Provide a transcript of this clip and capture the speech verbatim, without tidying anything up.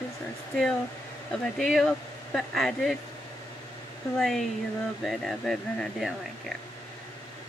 Are still of a deal, but I did play a little bit of it and I didn't like it.